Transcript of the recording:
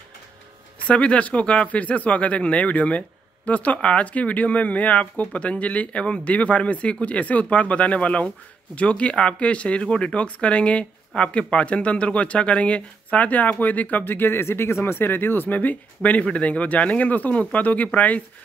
सभी दर्शकों का फिर से स्वागत है एक नए वीडियो में। दोस्तों आज के वीडियो में मैं आपको पतंजलि एवं दिव्य फार्मेसी के कुछ ऐसे उत्पाद बताने वाला हूं जो कि आपके शरीर को डिटॉक्स करेंगे, आपके पाचन तंत्र को अच्छा करेंगे, साथ ही आपको यदि कब्ज गैस एसिडिटी की समस्या रहती है तो उसमें भी बेनिफिट देंगे। तो जानेंगे दोस्तों उन उत्पादों की प्राइस।